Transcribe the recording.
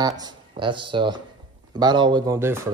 That's about all we're gonna do for